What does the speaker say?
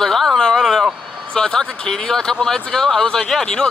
Like, I don't know, I don't know. So I talked to Katie a couple nights ago. I was like, yeah, do you know what